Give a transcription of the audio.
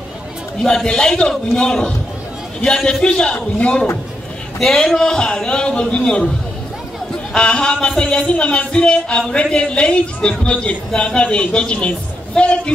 You are the light of Bunyoro. You are the future of Bunyoro. Rero hariho Bunyoro. Aha, amasanyarazi ngamazire, I've already laid the project, the documents. Very clear.